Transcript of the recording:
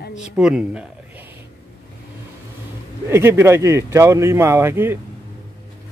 Spoon. Iki piro iki? Daun 5. Wah, iki.